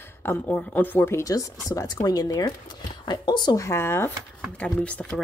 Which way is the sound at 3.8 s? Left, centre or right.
Left.